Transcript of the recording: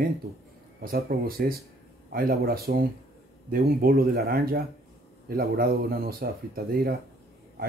Passar para vocês a elaboração de um bolo de laranja elaborado na nossa fritadeira.